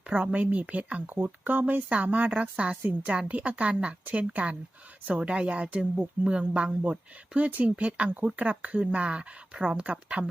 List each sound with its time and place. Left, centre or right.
0.1 s speech: centre